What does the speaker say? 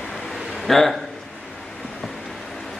ها.